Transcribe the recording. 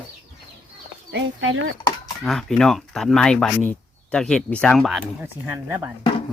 ไปไปรถ อ่ะพี่น้องตัดไม้อีกบาทนี้จักเห็ดมีสร้างบาทนี่ เอาสิหั่นแล้วบาดนี้